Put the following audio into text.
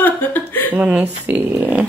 Let me see.